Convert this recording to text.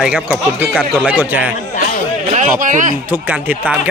ครับขอบคุณทุกการกดไลค์กดแชร์ ขอบคุณทุกการติดตามครับ